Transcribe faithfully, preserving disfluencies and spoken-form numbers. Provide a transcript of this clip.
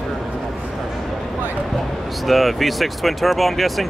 This is the V six twin turbo, I'm guessing.